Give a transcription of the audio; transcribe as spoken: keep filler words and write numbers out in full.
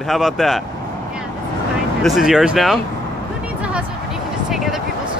How about that? Yeah, this is mine now. This is yours now? Who needs a husband when you can just take other people's